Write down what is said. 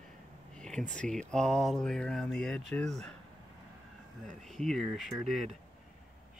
You can see all the way around the edges. That heater sure did.